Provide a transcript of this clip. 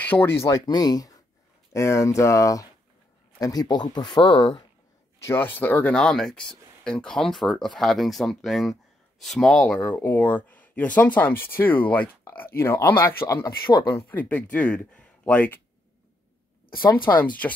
Shorties like me and people who prefer just the ergonomics and comfort of having something smaller, or, you know, sometimes too, like, you know, I'm short, but I'm a pretty big dude. Like, sometimes just